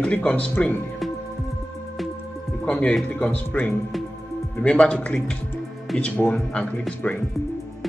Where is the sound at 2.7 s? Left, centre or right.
Left.